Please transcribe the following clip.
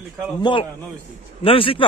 Mol Навесlikmi?